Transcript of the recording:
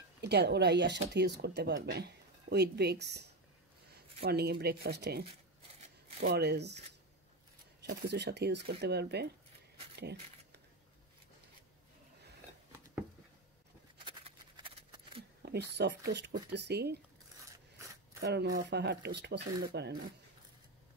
এটা ওরা ইয়ার সাথে ইউজ করতে পারবে, উইট বেক্স, মর্নিংয়ে ব্রেকফাস্টে, পরেজ, সব কিছুর সাথে ইউজ করতে পারবে। আমি সফট টোস্ট করতেছি, কারণ ওয়াফা হার্ড টোস্ট পছন্দ করে না।